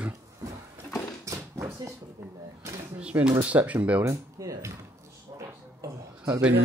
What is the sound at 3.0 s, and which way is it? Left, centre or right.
Cutlery, centre.